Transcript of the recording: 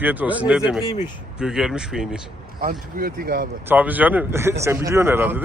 Afiyet olsun, ne demek. Lezzetliymiş. Gögermiş peynir. Antibiyotik abi. Tabii canım. Sen biliyorsun herhalde.